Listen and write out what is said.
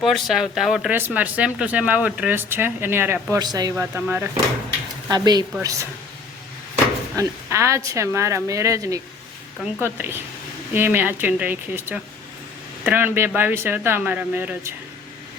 Purse આવતા. આવો dress મારે same to same આવો ડ્રેસ છે, એની હારે આ પર્સ આવ્યા તમારે, આ બે પર્સ. અને આ છે મારા મેરેજની કંકોત્રી, એ મેં સાચવીને રાખીશ. જો, 3/2/22 હતા અમારા મેરેજ.